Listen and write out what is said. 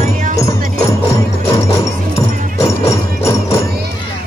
Sayang, kata dia.